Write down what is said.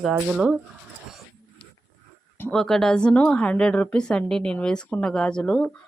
గాజులు. ఒక dozen 100 rupees అండి నేను వేసుకున్న గాజులు.